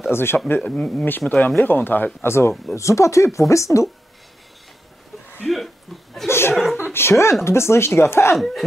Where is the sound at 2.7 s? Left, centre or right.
Left.